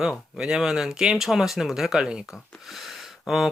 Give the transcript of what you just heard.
왜냐면은 게임 처음 하시는 분들 헷갈리니까.